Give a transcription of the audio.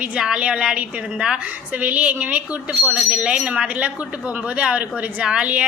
ஜாலியாக விளையாடிட்டு இருந்தா. ஸோ வெளியே எங்கேயுமே கூப்பிட்டு போனதில்லை. இந்த மாதிரிலாம் கூப்பிட்டு போகும்போது அவருக்கு ஒரு ஜாலியாக.